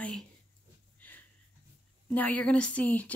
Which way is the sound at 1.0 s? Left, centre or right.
Centre.